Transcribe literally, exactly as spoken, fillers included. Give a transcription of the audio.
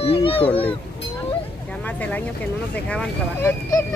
Híjole. Ya más del año que no nos dejaban trabajar.